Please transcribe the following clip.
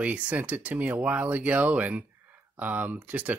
He sent it to me a while ago, and just a